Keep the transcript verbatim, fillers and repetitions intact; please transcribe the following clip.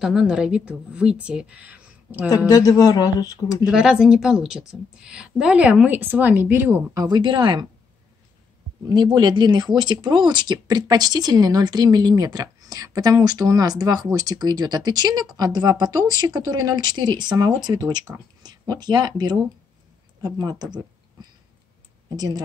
Она норовит выйти. Тогда два раза скрутим. Два раза не получится. Далее мы с вами берем, выбираем наиболее длинный хвостик проволочки, предпочтительный ноль три миллиметра, потому что у нас два хвостика идет от тычинок, а два потолще, которые ноль четыре, и самого цветочка. Вот я беру, обматываю один раз.